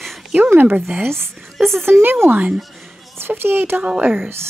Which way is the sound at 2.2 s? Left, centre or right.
Right.